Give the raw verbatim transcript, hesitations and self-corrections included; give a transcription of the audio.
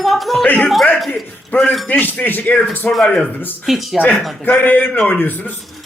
Cevaplı o Hayır, zaman. belki böyle değişik değişik erotik sorular yazdınız. Hiç yazmadık. Kariyerimle oynuyorsunuz.